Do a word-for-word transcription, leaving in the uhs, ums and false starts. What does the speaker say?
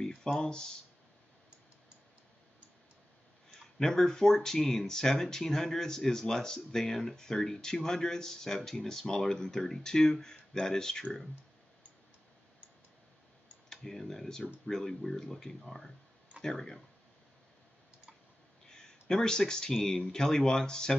Be false. Number fourteen, seventeen hundredths is less than thirty-two hundredths. seventeen is smaller than thirty-two. That is true. And that is a really weird looking R. There we go. Number sixteen, Kelly walks seven.